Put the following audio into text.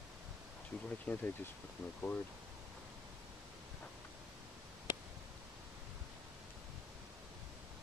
Dude, why can't I just fucking record?